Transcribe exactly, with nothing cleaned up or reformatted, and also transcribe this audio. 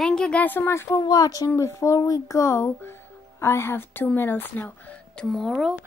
Thank you guys so much for watching. Before we go, I have two medals now. Tomorrow.